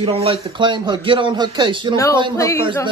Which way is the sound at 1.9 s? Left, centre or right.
Centre.